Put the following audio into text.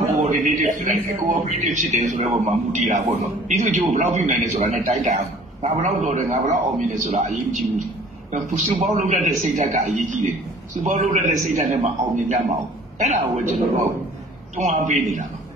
Coordinative ဖြစ်တယ် cooperative ဖြစ်တယ်ဆိုတဲ့ပုံမှာမူတည်တာပေါ့နော်။ပြည်သူအကျိုးကိုဘယ်လောက်ပြုနိုင်လဲဆိုတာနဲ့တိုင်းတာငါဘယ်လောက်တော်တယ်ငါဘယ်လောက်အောင်မြင်တယ်ဆိုတာအရေးမကြီးဘူး။စုပေါင်းလုပ်တတ်တဲ့စိတ်ဓာတ်ကအရေးကြီးတယ်။စုပေါင်းလုပ်တတ်တဲ့စိတ်ဓာတ်နဲ့မှအောင်မြင်ကြမှာ။အဲ့ဒါကိုကျွန်တော်တို့တွန်းအားပေးနေတာပါ။